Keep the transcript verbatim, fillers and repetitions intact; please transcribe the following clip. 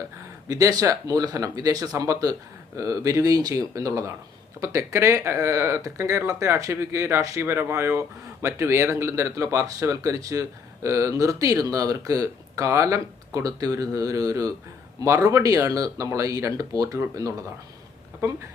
വിദേശ മൂലധനം, വിദേശ സമ്പത്ത് വരികയും ചെയ്യും എന്നുള്ളതാണ്. അപ്പോൾ തെക്കരെ തെക്കൻ കേരളത്തെ ആക്ഷേപിക്കുകയും രാഷ്ട്രീയപരമായോ മറ്റു ഏതെങ്കിലും തരത്തിലോ പാർശ്വവൽക്കരിച്ച് നിർത്തിയിരുന്നവർക്ക് കാലം കൊടുത്ത ഒരു ഒരു ഒരു മറുപടിയാണ് നമ്മളെ ഈ രണ്ട് പോർട്ടുകൾ എന്നുള്ളതാണ്. അപ്പം.